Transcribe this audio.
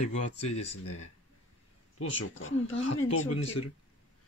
分厚いですね。どうしようか。 8等分にする。